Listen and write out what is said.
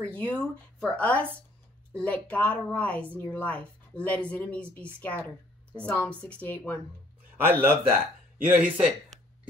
For you, for us, let God arise in your life. Let his enemies be scattered. Psalm 68:1. I love that. You know, he said,